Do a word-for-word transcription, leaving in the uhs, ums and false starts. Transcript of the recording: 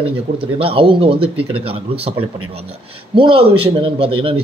நீங்கள் கொடுத்துட்டீங்கன்னா அவங்க வந்து டீ கடைக்காரங்களுக்கு சப்ளை பண்ணிடுவாங்க. மூணாவது விஷயம் என்னென்னு பார்த்தீங்கன்னா,